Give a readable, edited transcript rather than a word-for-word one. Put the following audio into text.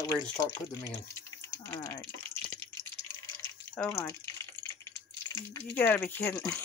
Ready to start putting them in. All right. Oh my. You got to be kidding.